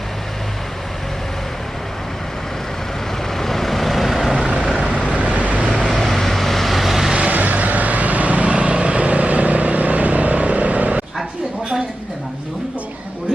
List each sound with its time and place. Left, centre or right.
3.3 s vehicle: centre
4.3 s vehicle: right
5.1 s vehicle: right
5.9 s vehicle: centre
7.3 s vehicle: right